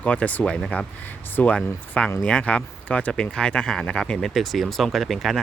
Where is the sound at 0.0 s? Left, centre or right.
Centre.